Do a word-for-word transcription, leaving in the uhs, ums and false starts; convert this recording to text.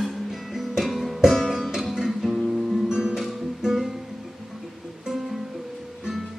(no speech)